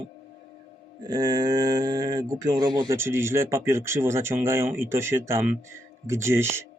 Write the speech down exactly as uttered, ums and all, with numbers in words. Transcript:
e, głupią robotę, czyli źle papier krzywo zaciągają i to się tam gdzieś.